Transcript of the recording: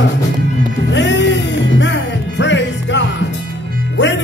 Amen. Praise God. When